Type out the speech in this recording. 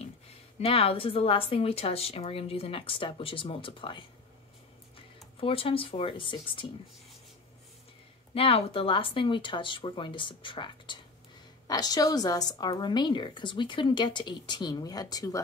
Now, this is the last thing we touched, and we're going to do the next step, which is multiply. 4 times 4 is 16. Now, with the last thing we touched, we're going to subtract. That shows us our remainder, because we couldn't get to 18. We had 2 left.